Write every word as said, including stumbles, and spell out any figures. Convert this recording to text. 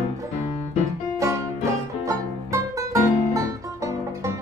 (no speech)